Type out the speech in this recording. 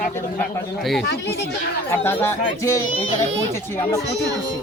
আর দাদা যে এই জায়গায় পৌঁছেছে, আমরা প্রচুর খুশি।